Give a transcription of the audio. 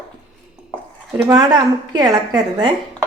ഒരുപാട് അമുക്കി ഇളക്കരുത്.